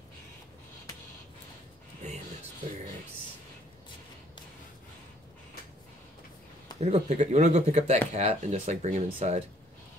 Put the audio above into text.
Man, those birds. You wanna go pick up that cat and just like bring him inside?